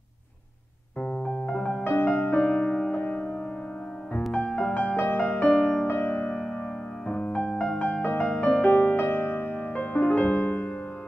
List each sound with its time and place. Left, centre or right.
1.0 s piano: left
1.9 s music: left
2.3 s music: left
5.9 s music: left
7.1 s music: left
8.0 s music: left
8.4 s music: centre